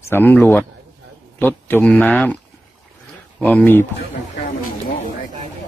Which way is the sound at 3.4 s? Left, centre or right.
Centre.